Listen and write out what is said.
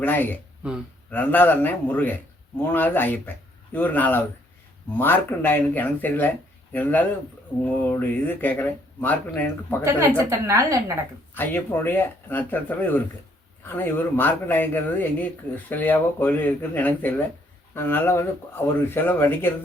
விநாயகர், ரெண்டாவது அண்ணன் முருகன், மூணாவது ஐயப்பன், இவர் நாலாவது. மார்க்கண்டாயனுக்கு எனக்கு தெரியல, இருந்தாலும் உங்களுடைய இது கேட்குறேன். மார்க்கண்டாயனுக்கு பக்கத்தில் நட்சத்திர நாள் நடக்குது. ஐயப்பனுடைய நட்சத்திரம் இவருக்கு. ஆனால் இவர் மார்க்கண்டாயங்கிறது எங்கேயும் சிலையாவோ கோயில் இருக்குன்னு எனக்கு தெரியல. அதனால் வந்து அவர் சிலை வடிக்கிறது.